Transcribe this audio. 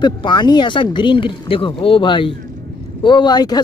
पे पानी ऐसा ग्रीन ग्रीन देखो, ओ भाई क्या।